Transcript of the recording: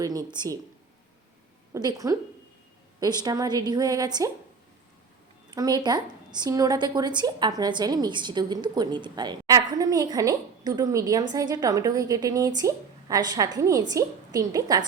নিচ্ছি। দেখুন, পেস্টটা আমার রেডি হয়ে গেছে। আমি এটা শিলনোড়াতে করেছি, আপনারা চাইলে মিক্সিতেও কিন্তু করে নিতে পারেন। এখন আমি এখানে দুটো মিডিয়াম সাইজের টমেটোকে কেটে নিয়েছি, আর সাথে নিয়েছি তিনটে কাঁচা।